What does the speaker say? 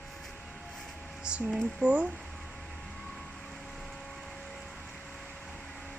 Swimming pool.